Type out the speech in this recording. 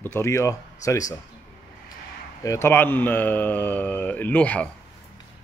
بطريقة سلسة. طبعا اللوحة.